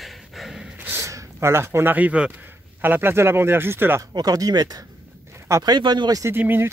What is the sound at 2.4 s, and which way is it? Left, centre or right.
Speech, right.